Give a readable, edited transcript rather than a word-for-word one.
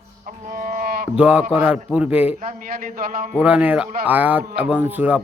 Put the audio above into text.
দোয়া করার পূর্বে কোরআনের আয়াত এবং সূরা।